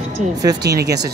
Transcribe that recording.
15. 15 against a